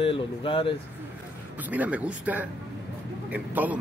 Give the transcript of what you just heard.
Los lugares. Pues mira, me gusta en todo.